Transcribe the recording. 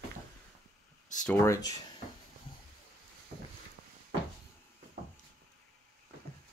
Storage.